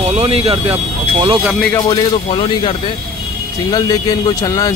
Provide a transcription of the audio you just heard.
Follow नहीं करते, अब फॉलो करने का बोलेंगे तो फॉलो नहीं करते। सिग्नल देख के इनको चलना।